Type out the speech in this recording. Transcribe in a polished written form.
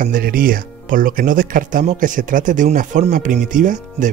candelería, por lo que no descartamos que se trate de una forma primitiva de